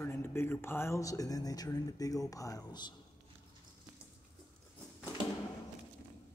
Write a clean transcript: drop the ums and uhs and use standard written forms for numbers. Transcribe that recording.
Turn into bigger piles, and then they turn into big old piles.